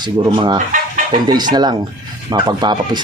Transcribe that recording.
Siguro mga 10 days na lang mapagpapapisa.